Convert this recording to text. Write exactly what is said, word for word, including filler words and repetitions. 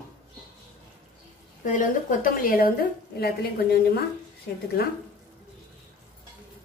இப்போ இதில் வந்து கொத்தமல்லி இலை வந்து எல்லாத்துலேயும் கொஞ்சம் கொஞ்சமாக சேர்த்துக்கலாம்.